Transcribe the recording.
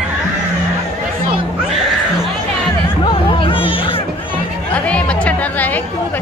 अरे बच्चा डर रहा है, क्यों?